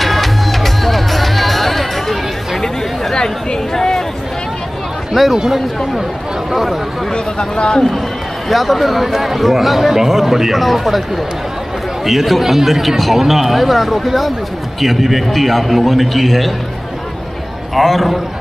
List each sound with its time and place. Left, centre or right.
0.0 s music: centre
2.6 s chatter: centre
3.7 s a sound: centre
5.3 s speech: centre
7.1 s speech: left
8.5 s speech: centre
12.0 s speech: centre
17.7 s speech: centre